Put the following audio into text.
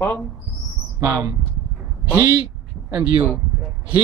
Pam. He and you. He.